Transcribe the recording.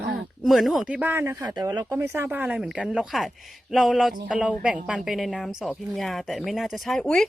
เหมือนของที่บ้านนะคะ แต่ว่าเราก็ไม่ทราบว่าอะไรเหมือนกัน เราขายเราแบ่งปันไปในนามสอพิญญา แต่ไม่น่าจะใช่ อุ๊ย